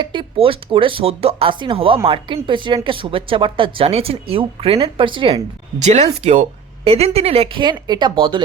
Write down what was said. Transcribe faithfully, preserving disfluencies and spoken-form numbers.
একটি পোস্ট করে সদ্য আসীন হওয়া মার্কিন প্রেসিডেন্টকে শুভেচ্ছা বার্তা জানিয়েছেন ইউক্রেনের প্রেসিডেন্ট জেলেন্সকিও। এদিন তিনি লেখেন, এটা বদলে।